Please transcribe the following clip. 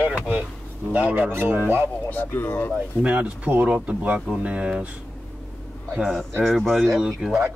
Better, but now I got a little wobble when I be doing like. Man, I just pulled off the block on their ass. Had everybody looking.